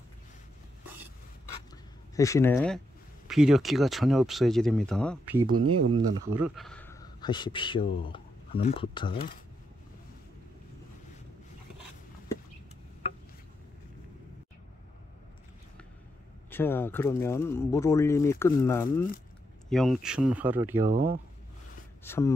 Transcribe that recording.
대신에 비력기가 전혀 없어야지 됩니다. 비분이 없는 흙을 하십시오 하는 부탁. 자, 그러면 물 올림이 끝난 영춘화를요.